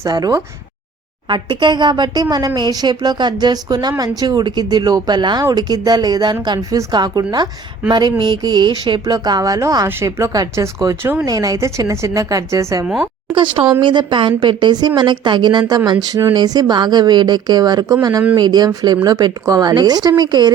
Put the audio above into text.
అట్టికాయ కాబట్టి మనం ఏ షేప్లో కట్ చేసుకున్నా మంచిగా ఉడికిద్ది. లోపల ఉడికిద్దా లేదా అని కన్ఫ్యూజ్ కాకుండా మరి మీకు ఏ షేప్లో కావాలో ఆ షేప్లో కట్ చేసుకోవచ్చు. నేనైతే చిన్న చిన్న కట్ చేసాము. ఇంకా స్టవ్ మీద ప్యాన్ పెట్టేసి మనకు తగినంత మంచి నూనె వేసి బాగా వేడెక్కే వరకు మనం మీడియం ఫ్లేమ్లో పెట్టుకోవాలి. నెక్స్ట్ మీకు ఏ